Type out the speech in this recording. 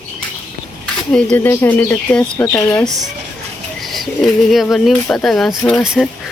এই যে দেখেন, এটা তেজপাতা গাছ, এদিকে আবার নিম পাতা গাছও আছে।